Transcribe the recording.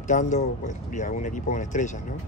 Pues, y a un equipo con estrellas, ¿no?